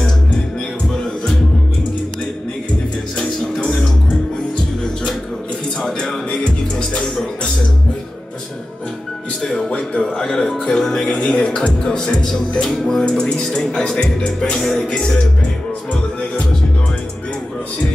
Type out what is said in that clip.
Nigga for the bank, we can get lit, nigga, if you say so. Don't get no grip when you shoot a Draco. If he talk down, nigga, you can stay, bro. I said, wait, I said, you stay awake though. I got a killer nigga, he had Clayco. Said it's your day one, but he stink. I stay at that bank, had to get to that bank, bro. Smallest nigga, but you know I ain't big, bro. Shit.